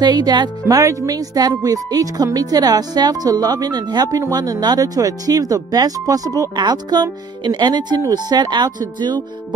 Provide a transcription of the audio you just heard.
Say that marriage means that we've each committed ourselves to loving and helping one another to achieve the best possible outcome in anything we set out to do.